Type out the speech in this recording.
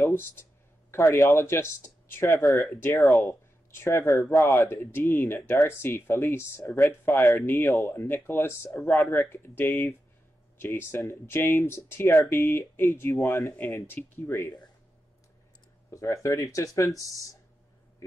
Ghost, Cardiologist, Trevor, Daryl, Trevor, Rod, Dean, Darcy, Felice, Redfire, Neil, Nicholas, Roderick, Dave, Jason, James, TRB, AG1, and Tiki Raider. Those are our 30 participants. We